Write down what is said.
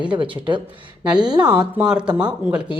கையில் வச்சுட்டு நல்லா ஆத்மார்த்தமாக உங்களுக்கு.